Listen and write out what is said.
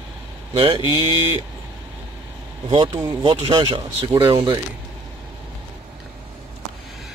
né? E volto já já. Segura a onda aí.